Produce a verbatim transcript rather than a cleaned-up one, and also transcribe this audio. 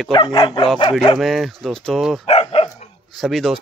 एक और new blog video में दोस्तों, सभी दोस्त।